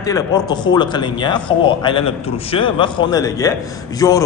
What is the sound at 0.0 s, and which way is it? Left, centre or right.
A man's voice, centre.